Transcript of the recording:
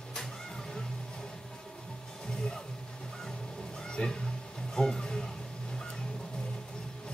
C'est bon.